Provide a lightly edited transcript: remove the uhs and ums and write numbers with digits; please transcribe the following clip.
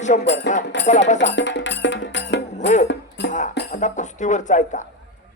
100. हा, चला बसा. हो, हा, आता कुस्तीवरच ऐका.